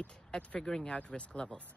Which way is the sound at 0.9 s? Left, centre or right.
Left.